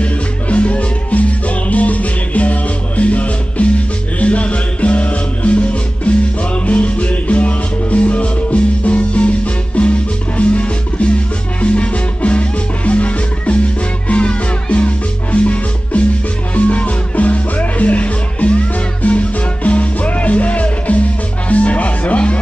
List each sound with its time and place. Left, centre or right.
0.0 s music: left